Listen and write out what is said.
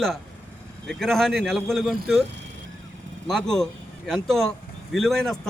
విగ్రహాన్ని నెలకొల్పుకుంటూ మాకు ఎంతో విలువైన.